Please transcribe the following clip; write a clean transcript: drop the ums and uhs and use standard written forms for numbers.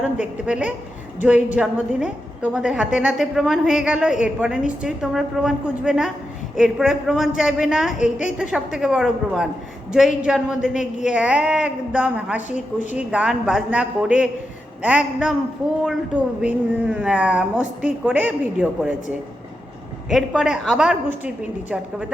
দেখতে পেলে জয়ীর জন্মদিনে তোমাদের হাতে নাতে প্রমাণ হয়ে গেল। এরপরে নিশ্চয়ই তোমরা প্রমাণ খুঁজবে না, এরপরে প্রমাণ চাইবে না। এইটাই তো সবথেকে বড় প্রমাণ। জয়ীর জন্মদিনে গিয়ে একদম হাসি খুশি গান বাজনা করে একদম ফুল টু মস্তি করে ভিডিও করেছে। এরপরে আবার গোষ্ঠীর পিণ্ডি চটকাবে।